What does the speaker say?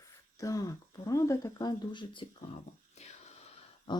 Так, порада така дуже цікава.